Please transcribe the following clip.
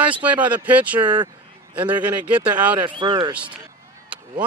Nice play by the pitcher, and they're going to get the out at first.